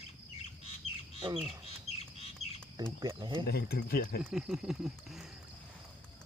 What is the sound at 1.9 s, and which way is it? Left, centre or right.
Bird, left.